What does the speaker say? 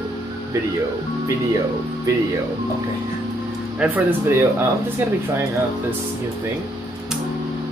Video. Okay. And for this video, I'm just gonna be trying out this new thing.